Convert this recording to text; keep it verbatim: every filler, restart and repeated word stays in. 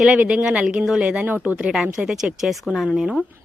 ఇలా విధంగా నలిగిందో లేదని ఒక two three times అయితే చెక్ చేసుకున్నాను నేను.